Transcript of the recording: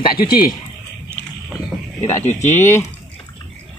Kita cuci. Kita cuci.